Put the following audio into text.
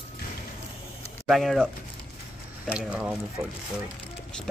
Backing it up. Backing it up. Oh, I'm gonna fuck this up. Just